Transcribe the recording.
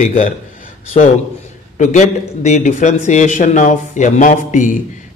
Figure. So to get the differentiation of m of t,